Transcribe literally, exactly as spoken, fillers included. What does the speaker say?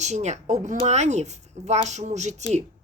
Обманів в вашому житті.